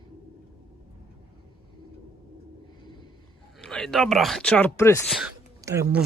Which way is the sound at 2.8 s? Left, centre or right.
Centre.